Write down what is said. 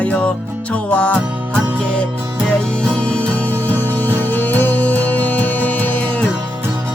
저와 함께 매일.